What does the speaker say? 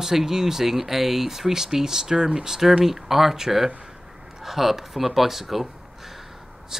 Also using a 3-speed Sturmey Archer hub from a bicycle.